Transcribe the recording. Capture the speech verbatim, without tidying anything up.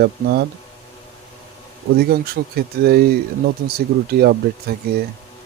আপনার অধিকাংশ ক্ষেত্রেই নতুন সিকিউরিটি আপডেট থাকে।